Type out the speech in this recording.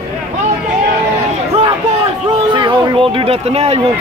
See, homie won't do nothing now. He won't.